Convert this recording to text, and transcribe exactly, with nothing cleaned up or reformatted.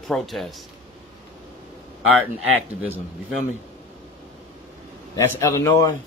Protest. Art and activism. You feel me? That's Illinois.